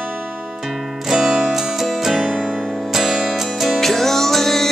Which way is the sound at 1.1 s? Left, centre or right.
Centre.